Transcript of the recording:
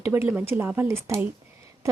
పెట్టుబడులు మంచి లాభాలను ఇస్తాయి.